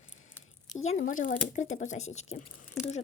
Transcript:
І я не можу його відкрити по засічки. Дуже.